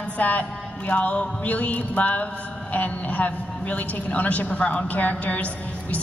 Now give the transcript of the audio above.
On set, we all really love and have really taken ownership of our own characters. We